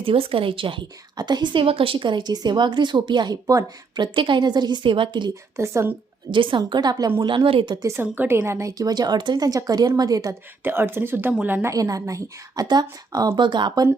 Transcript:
दिवस करायची आहे. आता ही सेवा कशी करायची? सेवा अगदी सोपी आहे, पण प्रत्येक आईनं जर ही सेवा केली तर जे संकट आपल्या मुलांवर येतं ते संकट येणार नाही किंवा ज्या अडचणी त्यांच्या करिअरमध्ये येतात त्या अडचणीसुद्धा मुलांना येणार नाही. आता बघा, आपण.